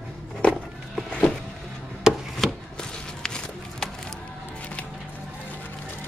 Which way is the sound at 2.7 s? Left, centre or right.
Centre.